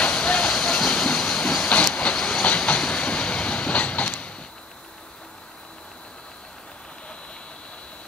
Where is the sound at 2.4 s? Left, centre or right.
Left.